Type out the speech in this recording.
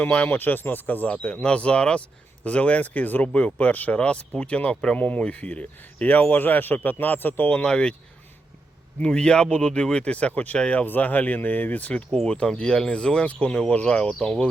Маємо чесно сказати, на зараз Зеленський зробив перший раз Путіна в прямому ефірі. І я вважаю, що 15-го навіть, ну, я буду дивитися, хоча я взагалі не відслідковую там діяльність Зеленського, не вважаю там.